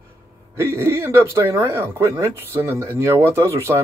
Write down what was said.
He ended up staying around, Quentin Richardson, and you know what? Those are